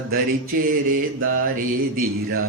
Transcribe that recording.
దరిచేరే దారేదిరా.